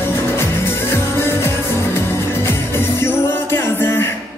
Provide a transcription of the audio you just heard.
Coming back for more. If you walk out that.